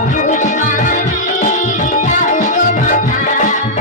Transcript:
পুষ্পারি যাও গো মাতা।